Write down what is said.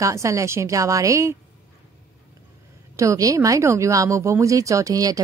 ကဆက်လက်ရှင်းပြပါတယ်။ ထို့ပြင်မိုင်းတုံဗျူဟာမှူးဗိုလ်မှူးကြီးကျော်ထင်ရဲ့တ